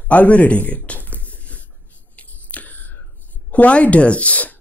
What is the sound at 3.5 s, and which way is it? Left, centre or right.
Speech, left.